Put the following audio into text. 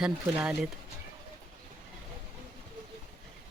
छान फुलं आलेत.